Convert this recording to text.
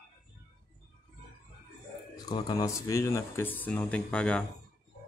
Vamos colocar nosso vídeo, né? Porque senão tem que pagar.